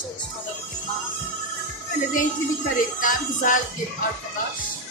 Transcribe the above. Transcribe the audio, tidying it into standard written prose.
Çalışmaları bunlar. Böyle renkli bir karakter, güzel bir arkadaş.